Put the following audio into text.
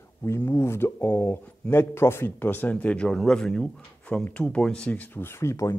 We moved our net profit percentage on revenue from 2.6 to 3.